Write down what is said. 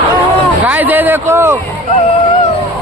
Guys, ये देखो.